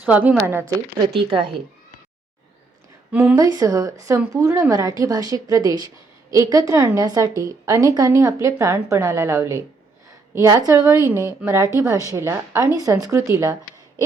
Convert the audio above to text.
स्वाभिमानाचे प्रतीक आहे. मुंबईसह संपूर्ण मराठी भाषिक प्रदेश एकत्र आणण्यासाठी अनेकांनी आपले प्राण पणाला लावले. या चळवळीने मराठी भाषेला आणि संस्कृतीला.